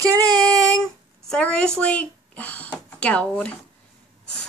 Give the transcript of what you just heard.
Kidding! Seriously? God.